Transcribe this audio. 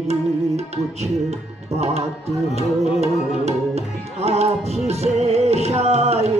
कुछ बात हो आपसे शायद।